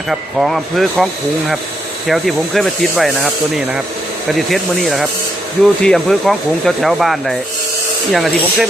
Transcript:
ครับของอำเภอคลองขลุงนะครับแถวที่ผมเคยไปติดไว้นะครับ ตัวนี้นะครับกระติเทสมือนี้แหละครับอยู่ที่อำเภอคลองขลุงแถวแถวบ้านใด อย่างที่ผมเคย